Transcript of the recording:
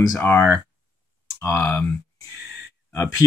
Are